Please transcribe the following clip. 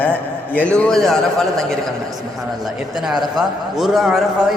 70 அரஃபால தங்கியிருக்காங்க. சுப்ஹானல்லாஹ். எத்தனை அரஃபா? ஒரு அரஃபாவே.